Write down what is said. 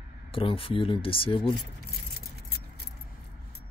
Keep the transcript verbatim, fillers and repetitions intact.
Crank fueling disable.